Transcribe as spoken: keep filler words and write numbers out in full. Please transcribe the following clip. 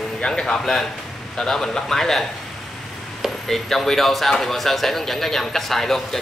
Gắn cái hộp lên, sau đó mình lắp máy lên. Thì trong video sau thì Hoàng Sơn sẽ hướng dẫn cả nhà mình cách xài luôn cho.